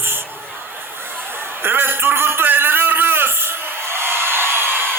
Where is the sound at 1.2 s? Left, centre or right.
Right.